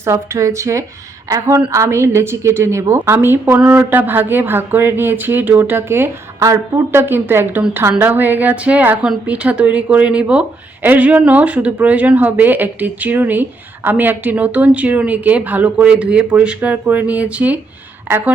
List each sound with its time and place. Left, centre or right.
0.0 s speech: right
6.4 s speech: right
6.9 s speech: right